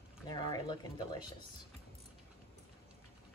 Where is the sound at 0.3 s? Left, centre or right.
Centre.